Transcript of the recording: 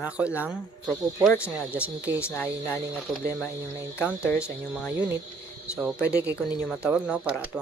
Ako lang, proof of works nga just in case na ay nani nga problema inyong na-encounter sa inyong mga unit. So pwede kay ko ninyo matawag, no, para ato.